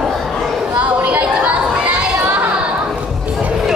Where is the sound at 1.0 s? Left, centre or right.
Right.